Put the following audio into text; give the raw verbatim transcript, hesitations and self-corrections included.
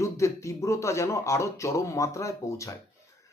বিরুদ্ধে তীব্রতা যেন আরও চরম মাত্রায় পৌঁছায়।